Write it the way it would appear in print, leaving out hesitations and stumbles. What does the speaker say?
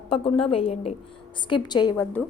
తప్పకుండా వేయండి, స్కిప్ చేయవద్దు.